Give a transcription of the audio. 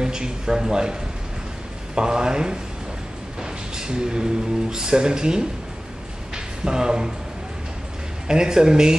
Ranging from like 5 to 17. And it's amazing.